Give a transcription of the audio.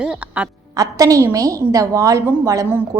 அத்தனையுமே இந்த வாழ்வும் வளமும்.